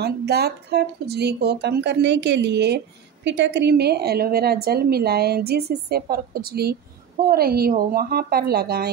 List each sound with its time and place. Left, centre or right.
0.0 s a woman's voice: right